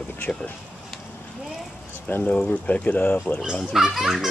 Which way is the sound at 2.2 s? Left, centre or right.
Left.